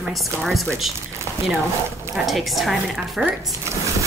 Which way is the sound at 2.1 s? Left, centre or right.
Centre.